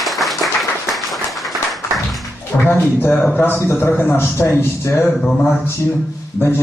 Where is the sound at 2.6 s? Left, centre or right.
Left.